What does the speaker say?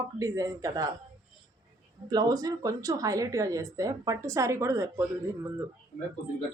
Design కదా, blouse కొంచెం హైలైట్గా చేస్తే పట్టు శారీ కూడా సరిపోతుంది దీని ముందు. పొద్దున.